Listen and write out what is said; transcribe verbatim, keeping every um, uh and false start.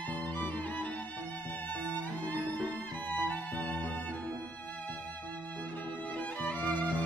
(no speech)